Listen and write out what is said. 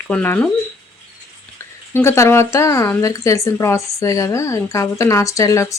పెట్టుకున్నాను. ఇంకా తర్వాత అందరికీ తెలిసిన ప్రాసెసే కదా, కాకపోతే నా స్టైల్లో.